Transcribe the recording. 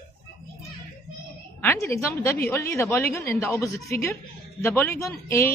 عندي ال example ده بيقول لي the polygon in the opposite figure، the polygon.